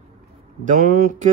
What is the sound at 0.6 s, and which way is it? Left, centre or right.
Speech, right.